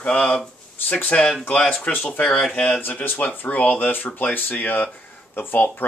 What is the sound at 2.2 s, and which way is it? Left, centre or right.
Speech, centre.